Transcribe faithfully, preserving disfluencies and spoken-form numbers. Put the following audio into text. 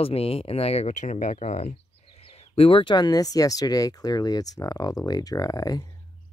Me, and then I gotta go turn it back on. We worked on this yesterday. Clearly it's not all the way dry.